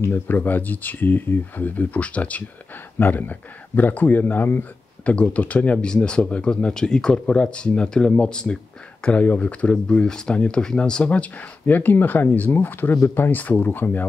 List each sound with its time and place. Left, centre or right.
0.0 s speech: left
5.0 s speech: left
13.4 s speech: left